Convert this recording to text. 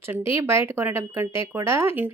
బయట కొనడం కంటే కూడా.